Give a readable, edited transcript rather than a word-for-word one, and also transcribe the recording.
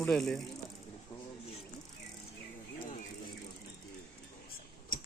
উড়াইলে।